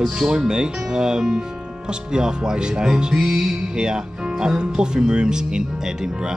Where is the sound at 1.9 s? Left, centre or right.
Centre.